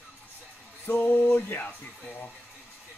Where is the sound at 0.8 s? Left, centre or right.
Left.